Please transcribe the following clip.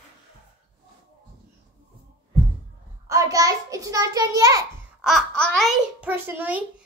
Alright guys, it's not done yet. I personally